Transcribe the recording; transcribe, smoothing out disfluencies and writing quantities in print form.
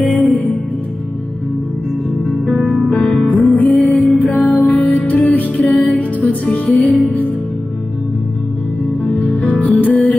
Hoe geen vrouw ooit terugkrijgt wat ze geeft. Want er